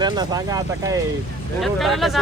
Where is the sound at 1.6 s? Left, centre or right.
Centre.